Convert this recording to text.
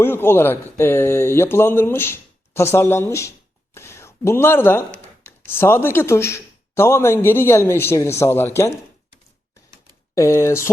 Oyuk olarak yapılandırmış, tasarlanmış. Bunlar da sağdaki tuş tamamen geri gelme işlevini sağlarken